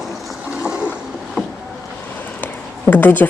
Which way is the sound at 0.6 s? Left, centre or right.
Centre.